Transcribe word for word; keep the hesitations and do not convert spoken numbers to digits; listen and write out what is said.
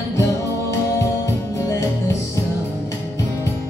Don't let the sun.